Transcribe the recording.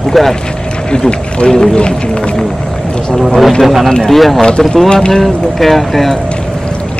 Bukan, ujung. Oh iya, ujung. Ujung. Saluran kanan ya? Iya, khawatir keluar kayak.